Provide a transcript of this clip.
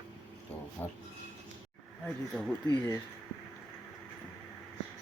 તો હાલ, હજી તો હોતી છે.